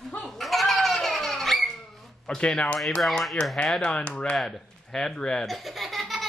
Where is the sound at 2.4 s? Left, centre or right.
Left.